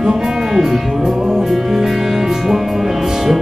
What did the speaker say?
No, but all you get is what I show.